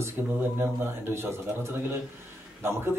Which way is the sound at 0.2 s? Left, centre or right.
Right.